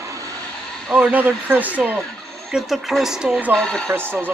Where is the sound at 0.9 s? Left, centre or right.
Right.